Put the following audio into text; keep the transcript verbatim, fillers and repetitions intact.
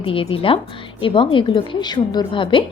দিয়ে দিলাম এবং এগুলোকে সুন্দরভাবে।